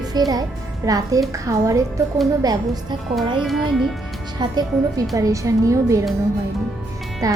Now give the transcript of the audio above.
ফেরায় রাতের খাবারের তো কোনো ব্যবস্থা করাই হয়নি, সাথে কোনো প্রিপারেশান নিয়েও বেরোনো হয়নি।